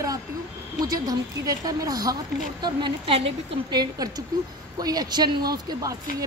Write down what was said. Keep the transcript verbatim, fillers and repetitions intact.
आती हूँ, मुझे धमकी देता है, मेरा हाथ मोड़ता है। और मैंने पहले भी कंप्लेंट कर चुकी हूँ, कोई एक्शन नहीं हुआ। उसके बाद से ये।